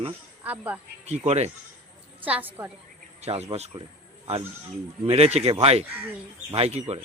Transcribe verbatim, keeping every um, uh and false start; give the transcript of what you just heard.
আব্বা। কি করে? চাষ করে। চাষবাস করে। আর উম, মেরেছে কে? ভাই? হুম। ভাই কি করে?